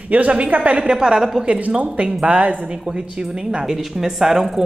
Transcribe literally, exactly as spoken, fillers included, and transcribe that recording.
E eu já vim com a pele preparada porque eles não têm base, nem corretivo, nem nada. Eles começaram com